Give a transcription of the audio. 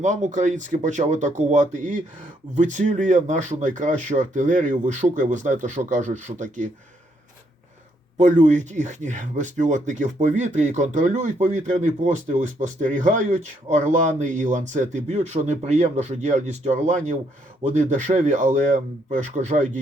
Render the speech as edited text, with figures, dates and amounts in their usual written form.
Нам українським почав атакувати і вицілює нашу найкращу артилерію, вишукує. Ви знаєте, що кажуть, що такі полюють їхні безпілотники в повітрі і контролюють повітряний простір, і спостерігають орлани, і ланцети б'ють, що неприємно, що діяльність орланів, вони дешеві, але перешкоджають.